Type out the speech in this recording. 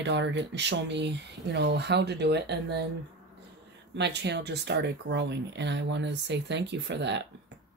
Daughter didn't show me, you know, how to do it, and then my channel just started growing, and I want to say thank you for that.